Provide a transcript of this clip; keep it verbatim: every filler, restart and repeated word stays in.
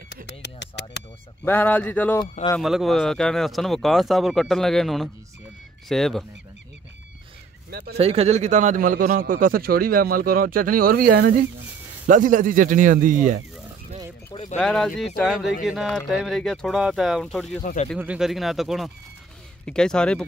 बहरहाल जी चलो मलक कहने हसन वकास साहब और कट्टन लगे हुन सेब। सही खजल कीता ना अज मलक होरां, कोई कसर छोड़ी वै मलक होरां। चटनी होर भी है ना जी, लादी लादी चटनी आंदी ही है। बहरहाल जी टाइम रही गया ना, टाइम रही गया थोड़ा, ते हुन थोड़ी जी असां सैटिंग शूटिंग करी ना तो कौन क्या सारे।